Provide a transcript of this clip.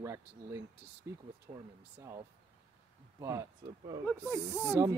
Direct link to speak with Torm himself, but Looks like some